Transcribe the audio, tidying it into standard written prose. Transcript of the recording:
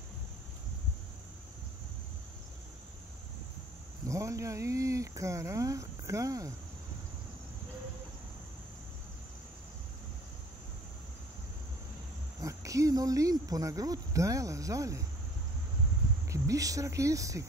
Olha aí, caraca! Aqui no Olimpo, na gruta, elas, olha. Que bicho será que é esse?